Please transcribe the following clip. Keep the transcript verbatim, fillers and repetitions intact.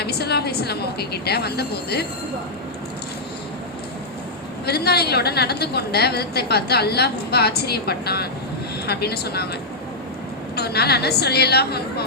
நபி ஸல்லல்லாஹு அலைஹி வஸல்லம் அவங்க கிட்ட வந்தபோது விருந்தாளிகளோட நடந்து கொண்ட விதத்தை பார்த்து அல்லாஹ் ரொம்ப ஆச்சரியப்பட்டான் அப்படின்னு சொன்னாங்க. ஒரு நாள் அனஸ் ரலியல்லாஹு அன்ஹு.